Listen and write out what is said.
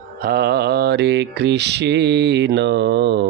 Hare Krishna.